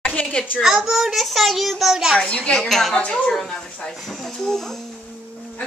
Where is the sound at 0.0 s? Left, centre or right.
Left.